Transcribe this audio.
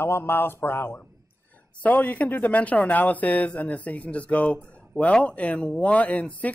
I want miles per hour. So you can do dimensional analysis, and then you can just go, well, in 6